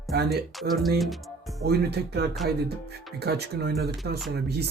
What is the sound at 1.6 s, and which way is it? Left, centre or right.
Speech, right.